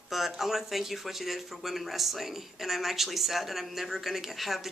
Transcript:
But I want to thank you for what you did for women wrestling, and I'm actually sad that I'm never going to have the